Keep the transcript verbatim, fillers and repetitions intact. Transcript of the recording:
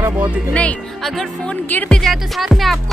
बहुत ही नहीं, अगर फोन गिर भी जाए तो साथ में आपको।